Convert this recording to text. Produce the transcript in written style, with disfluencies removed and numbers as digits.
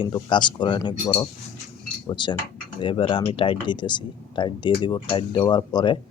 কিন্তু কাজ করে অনেক বড়, বুঝছেন। এবারে আমি টাইট দিতেছি, টাইট দিয়ে দিব। টাইট দেওয়ার পরে।